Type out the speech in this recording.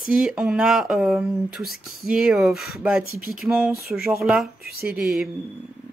Ici, on a tout ce qui est typiquement ce genre-là, tu sais, les...